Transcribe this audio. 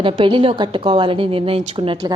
తన పెళ్లిలో కట్టుకోవాలని నిర్ణయించుకున్నట్లుగా.